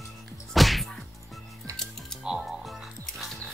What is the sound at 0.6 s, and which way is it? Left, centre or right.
Whip, centre.